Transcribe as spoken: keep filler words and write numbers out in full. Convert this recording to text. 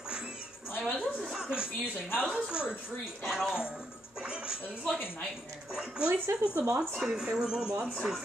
Like, this is confusing. How is this a retreat at all? This is like a nightmare. Well, he said that the monsters, there were more monsters.